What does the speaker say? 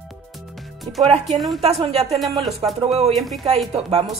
Y por aquí en un tazón ya tenemos los 4 huevos bien picaditos. Vamos